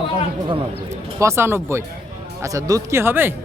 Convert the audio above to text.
95। আচ্ছা, দুধ কি হবে?